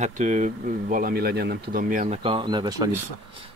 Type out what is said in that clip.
Valami legyen, nem tudom, mi ennek a neve, Sanyi.